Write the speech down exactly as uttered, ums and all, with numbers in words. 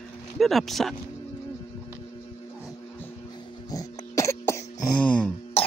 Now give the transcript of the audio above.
Dinapsa. Hmm.